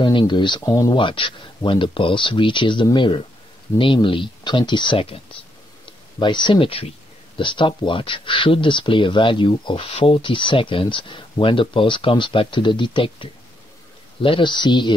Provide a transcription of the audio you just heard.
Schöninger's own watch when the pulse reaches the mirror, namely 20 seconds. By symmetry, the stopwatch should display a value of 40 seconds when the pulse comes back to the detector. Let us see